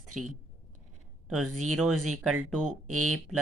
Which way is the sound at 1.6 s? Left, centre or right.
Centre.